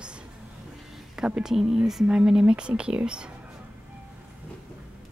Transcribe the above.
Cuppatinis, and my mini mixing cubes.